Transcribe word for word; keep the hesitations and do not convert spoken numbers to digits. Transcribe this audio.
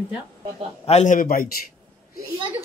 I'll have a bite.